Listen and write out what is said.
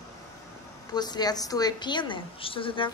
После отстоя пены, что-то.